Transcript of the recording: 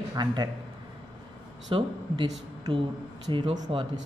100. So this 2 0 for this.